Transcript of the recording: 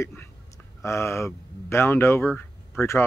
Bound over, pretrial.